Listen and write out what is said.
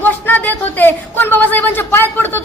घोषणा देत होते, कोण बाबासाहेबांच्या पायात पडत होते.